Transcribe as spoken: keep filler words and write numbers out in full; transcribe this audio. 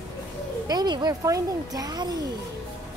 Baby, we're finding Daddy.